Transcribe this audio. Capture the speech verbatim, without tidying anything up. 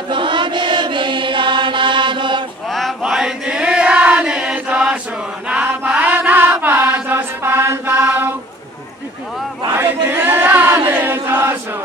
भइदियाले जसो नापा नापा जस पाल्दाउ। भइदियाले जसो।